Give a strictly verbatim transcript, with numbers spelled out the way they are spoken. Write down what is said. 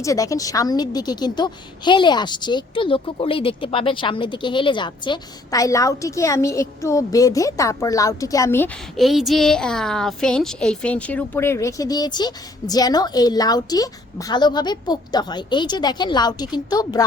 যে দেখেন সামনের দিকে কিন্তু হেলে আসছে, একটু লক্ষ্য করলেই দেখতে পাবেন সামনের দিকে হেলে যাচ্ছে। তাই লাউটিকে আমি একটু বেঁধে তারপর লাউটিকে আমি এই যে ফেন্স, এই ফেন্সের উপরে রেখে দিয়েছি যেন এই লাউটি ভালোভাবে পোক্ত হয়। এই যে দেখেন লাউটি কিন্তু।